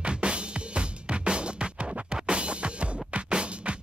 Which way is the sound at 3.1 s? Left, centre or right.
Right.